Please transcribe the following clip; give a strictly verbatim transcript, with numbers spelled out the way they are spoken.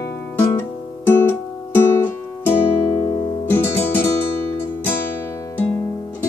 (no speech)